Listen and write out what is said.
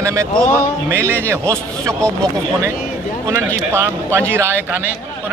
ان ۾ ڪو به ميلي جي هوسٽ جو ڪو به موقف ڪونهي، انهن جي پنهنجي راء ڪانهي.